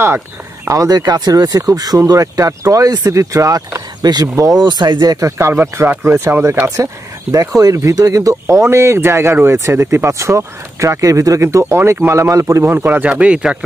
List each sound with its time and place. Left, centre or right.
0.7 s speech: right
4.9 s speech: right
5.4 s speech: right
6.8 s speech: right
12.7 s speech: right